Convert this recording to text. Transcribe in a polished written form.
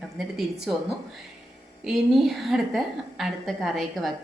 എന്നിട്ട് തിരിച്ചു വന്നു. ഇനി അടുത്ത കറിയൊക്കെ.